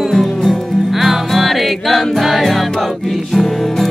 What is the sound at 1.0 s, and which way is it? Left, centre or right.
Music, centre.